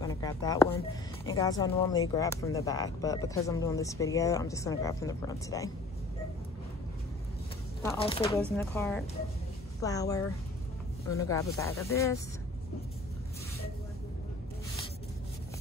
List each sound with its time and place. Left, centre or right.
0.0 s speech: centre
7.8 s speech: centre
8.4 s speech: centre